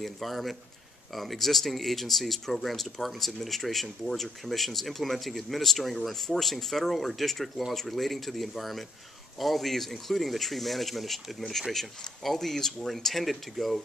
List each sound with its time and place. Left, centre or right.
0.0 s speech: centre